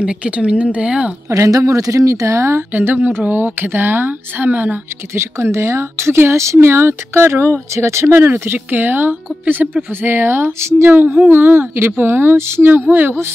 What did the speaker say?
몇 개 좀 있는데요. 랜덤으로 드립니다. 랜덤으로 개당 4만원 이렇게 드릴 건데요. 두 개 하시면 특가로 제가 7만원으로 드릴게요. 꽃핀 샘플 보세요. 신형홍은 일본 신형호의 호수.